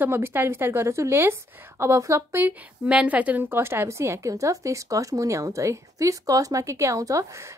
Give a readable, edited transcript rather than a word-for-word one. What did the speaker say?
म बिस्तारै बिस्तारै गरेको छु। लेस अब सबै म्यानुफ्याक्चरिङ कस्ट आएपछि यहाँ के हुन्छ? फिक्स कस्ट मुनि आउँछ है। फिक्स कस्टमा के के आउँछ?